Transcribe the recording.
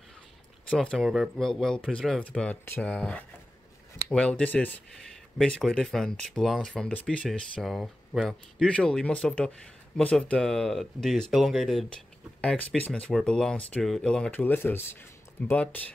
Some of them were very well preserved, but well, this is basically different, belongs from the species. So, well, usually most of these elongated egg specimens were belongs to Elongatulithus, but